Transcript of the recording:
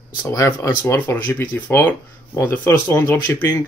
So I have answer for GPT-4. Well, the first one, dropshipping.